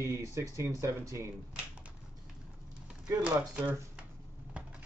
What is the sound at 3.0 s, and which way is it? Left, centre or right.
Speech, centre.